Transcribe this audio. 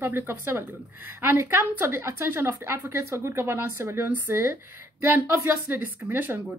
Republic of Sierra Leone. And i kam to the attention of the Advocates for Good Governance Sierra Leone se, then obviously discrimination go